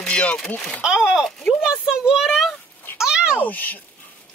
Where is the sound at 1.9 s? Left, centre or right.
Centre.